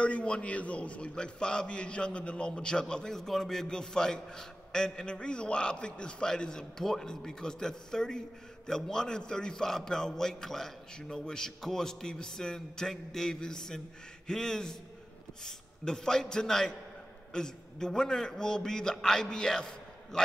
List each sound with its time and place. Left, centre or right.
0.0 s a man's voice: left